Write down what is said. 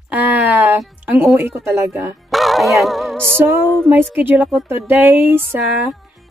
Ang OA ko talaga. Ayan. So, may schedule ako today sa